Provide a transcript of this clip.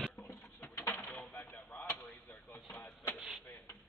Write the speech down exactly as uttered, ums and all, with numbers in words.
Closer. So we start building back that rivalries that are close by, it's better for the fans.